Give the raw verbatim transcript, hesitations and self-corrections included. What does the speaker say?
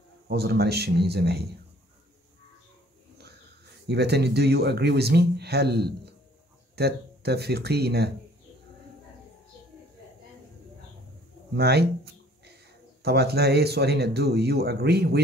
عذرا معلش، me زي ما هي. يبقى تاني do you agree with me؟ هل تتفقين معي؟ طبعا لها إيه السؤال هنا؟ Do you agree with.